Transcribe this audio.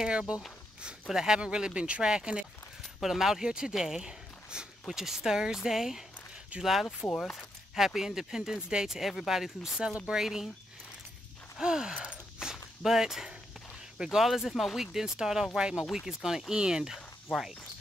Terrible, but I haven't really been tracking it. But I'm out here today, which is Thursday, July the 4th. Happy Independence Day to everybody who's celebrating. But regardless if my week didn't start off right, my week is going to end right.